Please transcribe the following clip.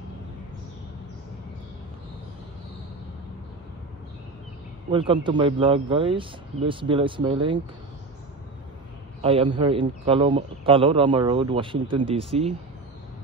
Welcome to my vlog, guys. Luis Villa is my link. I am here in Kalorama Road, Washington DC.